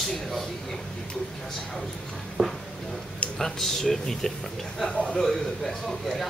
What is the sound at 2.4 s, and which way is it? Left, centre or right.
Speech, right.